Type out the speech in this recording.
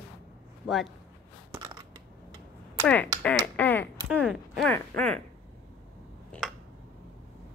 What?